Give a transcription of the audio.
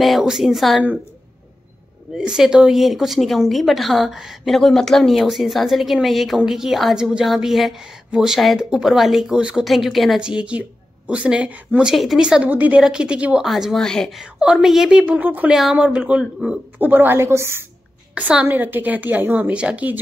मैं उस इंसान से तो ये कुछ नहीं कहूँगी, बट हाँ मेरा कोई मतलब नहीं है उस इंसान से, लेकिन मैं ये कहूँगी कि आज वो जहाँ भी है वो शायद ऊपर वाले को उसको thank you कहना चाहिए कि उसने मुझे इतनी सद्बुद्धि दे रखी थी कि वो आज वहाँ है। और मैं ये भी बिल्कुल खुलेआम और बिल्कुल ऊपर वाले को सामने रख के कहती आई हूँ हमेशा कि।